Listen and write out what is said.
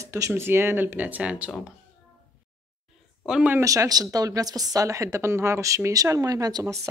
الدوش مزيان البنات هانتوما. والمهم ما شعلتش الضو البنات في الصاله حيت دابا النهار والشميشه. المهم هانتوما.